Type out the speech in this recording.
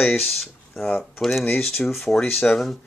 Put in these two 47.